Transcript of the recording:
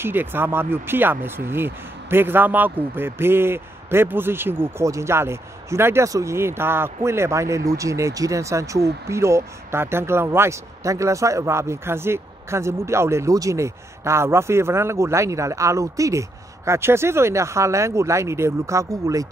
ရှိတဲ့ကစားသမားမျိုးဖြစ်ရမယ်ဆိုရင်ဘယ်ကစားသမားကိုပဲဘယ် position ကိုခေါ်ချင်ကြလဲ။ United ဆိုရင်ဒါကွင်းလယ်ပိုင်းလဲလိုချင်တယ် Jadon Sancho ပြီးတော့ဒါ Declan Rice ရာဘင်ခံစစ်မှုတယောက်လဲလိုချင်တယ်။ဒါ Raphael Varane ကိုလိုက်နေတာလဲအားလုံးသိတယ်။က Chelsea ဆိုရင်လည်း Haaland ကိုလိုက်နေတယ်၊ Lukaku ကိုလည်း